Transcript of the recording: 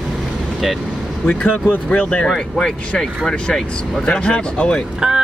Dead. We cook with real dairy. Wait, wait, shakes. Where are the shakes? What kind of shakes? They don't have. Oh wait.